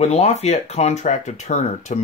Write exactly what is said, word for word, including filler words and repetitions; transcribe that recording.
When Lafayette contracted Turner to